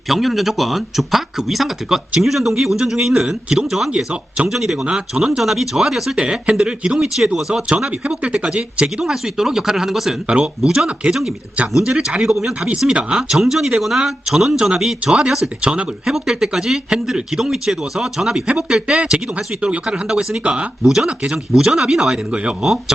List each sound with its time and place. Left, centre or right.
0.1 s speech: centre
4.4 s speech: centre
6.4 s speech: centre
8.2 s speech: right; by 10.2 s centre
10.6 s speech: centre
16.0 s speech: centre
20.4 s speech: right
20.8 s speech: centre
22.3 s speech: right